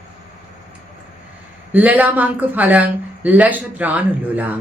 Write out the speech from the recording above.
ললামাঙ্ক ফালাং লসদ্রান লোলাং।